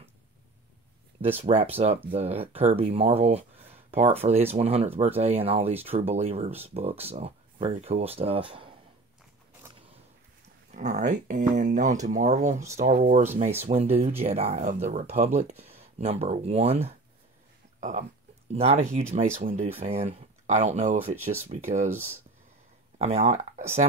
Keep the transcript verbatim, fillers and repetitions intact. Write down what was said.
This wraps up the Kirby Marvel part for his one hundredth birthday and all these True Believers books. So, very cool stuff. All right, and on to Marvel. Star Wars Mace Windu, Jedi of the Republic, number one. Um, not a huge Mace Windu fan. I don't know if it's just because, I mean, I, Sam.